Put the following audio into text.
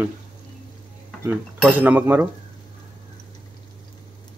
थोड़ा सा नमक मारो।